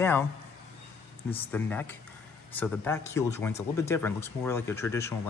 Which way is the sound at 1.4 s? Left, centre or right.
Centre.